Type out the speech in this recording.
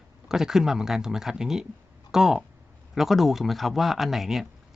ก็จะขึ้นมาเหมือนกันถูกไหมครับ อย่างนี้ก็ เราก็ดูถูกไหมครับว่าอันไหนเนี่ย